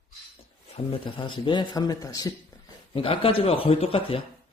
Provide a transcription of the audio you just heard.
3m 40에 3m 10. 그러니까 아까 집하고 거의 똑같아요.